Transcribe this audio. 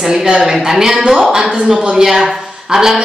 Especialidad de Ventaneando. Antes no podía hablar de